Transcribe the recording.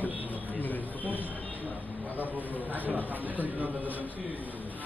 మాదాపూర్ దగ్గర నుంచి.